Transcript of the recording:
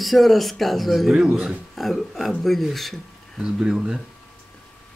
Все рассказывали. Сбрил усы? Об Илюше. Сбрил, да?